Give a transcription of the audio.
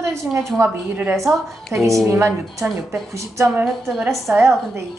중에 종합 2위를 해서 122만 6,690점을 획득을 했어요. 근데